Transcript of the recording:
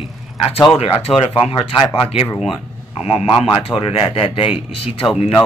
I told her if I'm her type, I'll give her one. On my mama, I told her that that day, and she told me no.